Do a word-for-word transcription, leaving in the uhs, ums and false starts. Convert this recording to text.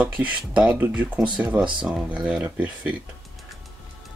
Que estado de conservação, galera, perfeito.